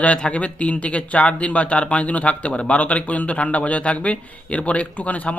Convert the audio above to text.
থাকবে 3 থেকে 4 দিন বা 4-5 দিনও থাকতে পারে। 12 তারিখ পর্যন্ত ঠান্ডা বজায় থাকবে। এরপর একটুখানি সামান্য।